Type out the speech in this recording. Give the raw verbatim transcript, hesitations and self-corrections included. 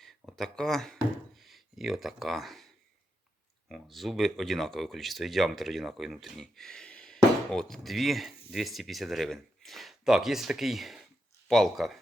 Отака і отака. О, зуби одинаковое количество, і діаметр одинаковый внутрішній. От, дві двісті п'ятдесят гривень. Так, є такий палка.